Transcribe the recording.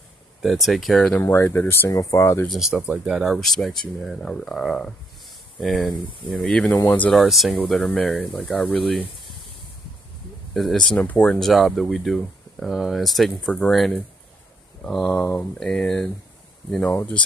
that take care of them right, that are single fathers and stuff like that. I respect you, man. And you know, even the ones that are single that are married, like, it's an important job that we do. It's taken for granted. And you know, just